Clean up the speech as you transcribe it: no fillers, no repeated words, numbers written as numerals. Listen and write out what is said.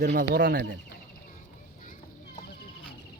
মাছ বড় নাই দেন।